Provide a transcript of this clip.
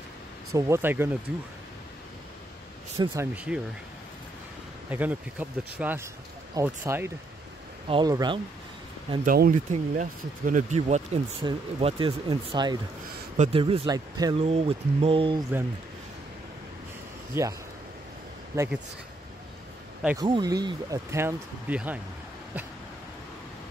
So what I gonna do, since I'm here, I'm gonna pick up the trash outside, all around, and the only thing left is gonna be what is inside. But there is like pillow with mold and yeah, like it's like who leave a tent behind?